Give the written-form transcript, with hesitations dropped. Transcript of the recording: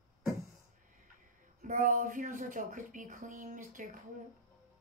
Bro, if you don't such a crispy clean, Mr. Cool.